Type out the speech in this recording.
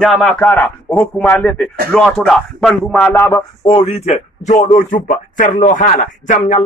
Ñaama kaara, o hokkuma leɗɗe, lootoɗa, ɓanndu ma laaɓa, o wiyte jooɗo jubba, ferlo haala, jam ñalla.